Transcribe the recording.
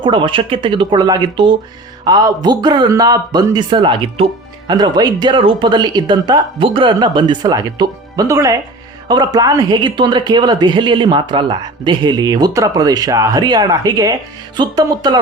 ಕೂಡ ವಶಕ್ಕೆ ತೆಗೆದುಕೊಳ್ಳಲಾಗಿತ್ತು. ಆ ಉಗ್ರರನ್ನ ಬಂಧಿಸಲಾಗಿತ್ತು. ಅಂದ್ರೆ ವೈದ್ಯರ ರೂಪದಲ್ಲಿ ಇದ್ದಂತ ಉಗ್ರರನ್ನ ಬಂಧಿಸಲಾಗಿತ್ತು. ಬಂಧುಗಳೇ, ಅವರ ಪ್ಲಾನ್ ಹೇಗಿತ್ತು ಅಂದ್ರೆ ಕೇವಲ ದೆಹಲಿಯಲ್ಲಿ ಮಾತ್ರ ಅಲ್ಲ, ದೆಹಲಿ, ಉತ್ತರ ಪ್ರದೇಶ, ಹರಿಯಾಣ ಹೀಗೆ ಸುತ್ತಮುತ್ತಲ.